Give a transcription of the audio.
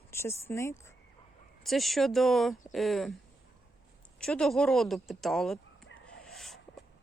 Чесник. Це щодо городу питали.